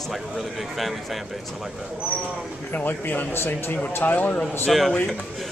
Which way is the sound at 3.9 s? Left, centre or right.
Left.